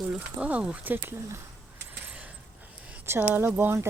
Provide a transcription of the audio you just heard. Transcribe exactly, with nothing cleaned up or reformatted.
పూలు. ఓ చెట్లు చాలా బాగుంటాయి.